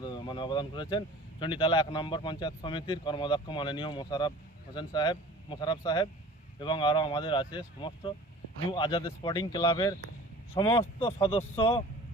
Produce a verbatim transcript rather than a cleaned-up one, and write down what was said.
মানে অবদান করেছেন চণ্ডীতলা এক নম্বর পঞ্চায়েত সমিতির কর্মাধ্যক্ষ মাননীয় মোশাররফ হোসেন সাহেব, মোশাররফ সাহেব এবং আরও আমাদের আছে সমস্ত নিউ আজাদ স্পোর্টিং ক্লাবের সমস্ত সদস্য।